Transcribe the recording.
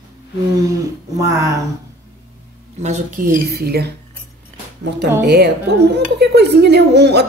Mas o que, filha? Mortadela, pô, qualquer coisinha, né?